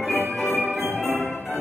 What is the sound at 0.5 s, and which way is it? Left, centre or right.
Music, right.